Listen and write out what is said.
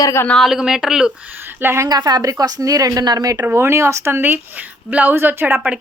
4 మీటర్లు లెహంగా ఫ్యాబ్రిక్ వస్తుంది, 2.5 మీటర్ ఓణి వస్తుంది. బ్లౌజ్ వచ్చేటప్పటికి.